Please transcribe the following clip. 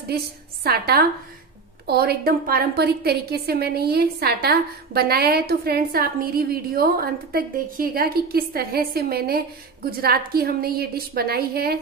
Dish साटा, और एकदम पारंपरिक तरीके से मैंने ये साटा बनाया है। तो फ्रेंड्स, आप मेरी वीडियो अंत तक देखिएगा कि किस तरह से मैंने गुजरात की हमने ये डिश बनाई है।